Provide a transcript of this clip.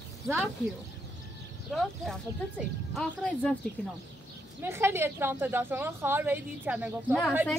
زفتی رو. راه طرف چی؟ آخر زفتی کنم. من خیلی احترام تا داشتم، من خواهر به دید چند نگفتم. نه.